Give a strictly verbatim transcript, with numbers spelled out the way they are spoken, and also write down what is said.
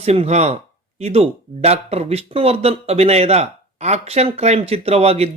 ಸಿಂಹ ಇದು ಡಾಕ್ಟರ್ ವಿಷ್ಣುವರ್ಧನ್ ಅಭಿನಯದ action crime ಚಿತ್ರವಾಗಿದ್ದು.